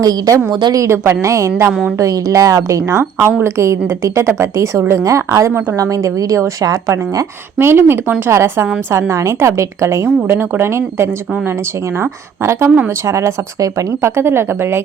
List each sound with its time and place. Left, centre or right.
0.0 s a woman's voice: right
0.9 s a woman's voice: right
2.0 s speech: right
3.0 s a woman's voice: right
5.7 s a woman's voice: right
7.6 s a woman's voice: right
12.6 s speech: right
13.1 s speech: right
14.0 s a woman's voice: right